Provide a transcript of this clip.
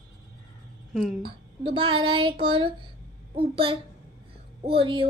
दोबारा एक और ऊपर ओरियो।